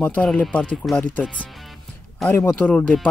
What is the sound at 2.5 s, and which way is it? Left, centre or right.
Speech, centre.